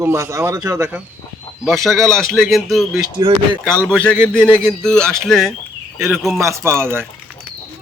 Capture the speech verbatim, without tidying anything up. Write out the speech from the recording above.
মাছ আমারও ছাড়া দেখা। বর্ষাকাল আসলে কিন্তু বৃষ্টি হইলে, কাল বৈশাখীর দিনে কিন্তু আসলে এরকম মাছ পাওয়া যায়।